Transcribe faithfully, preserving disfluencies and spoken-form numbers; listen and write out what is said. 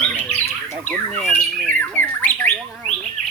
ไปกินเนี่ยเนี่ย